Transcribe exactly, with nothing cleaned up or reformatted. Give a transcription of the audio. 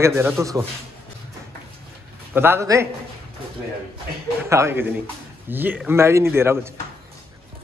क्या दे रहा तू उसको? बता तो दे। कुछ नहीं अभी। हाँ कुछ नहीं, ये मैं भी नहीं दे रहा कुछ।